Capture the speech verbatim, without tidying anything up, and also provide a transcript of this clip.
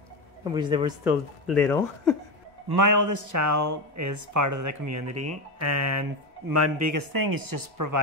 I wish they were still little. My oldest child is part of the community, and my biggest thing is just providing.